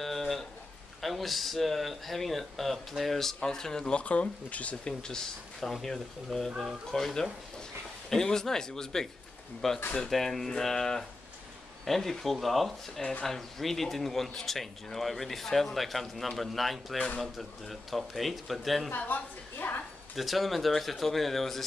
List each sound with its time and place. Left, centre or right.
0.0 s a sound: centre
1.0 s speech: centre
3.9 s speech: left
4.8 s speech: centre
5.6 s speech: centre
18.9 s a woman's voice: left
20.2 s speech: centre